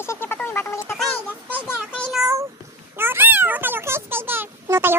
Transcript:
Safe niyo pa to, yung batang maliit na to. Okay, just stay there, okay? No. No, no tayo, okay? Stay there. No tayo.